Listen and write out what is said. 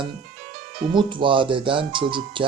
Umut vadeden çocukken.